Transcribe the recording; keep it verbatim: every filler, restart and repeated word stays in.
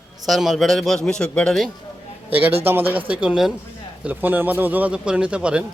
চার মাস ব্যাটারি বয়স, মিশুক ব্যাটারি। এই গাড়ি যদি আমাদের কাছ থেকে কেউ নেন, তাহলে ফোনের মাধ্যমে যোগাযোগ করে নিতে পারেন।